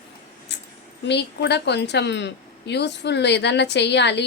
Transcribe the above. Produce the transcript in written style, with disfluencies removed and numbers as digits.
మీకు కూడా కొంచెం యూస్ఫుల్ ఏదన్నా చెయ్యాలి.